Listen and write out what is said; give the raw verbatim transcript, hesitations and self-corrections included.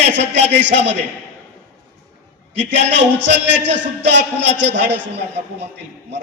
आहे सध्या देशामध्ये की त्यांना उचलण्याचे सुद्धा कुणाचं धाडस होणार नको म्हणतील.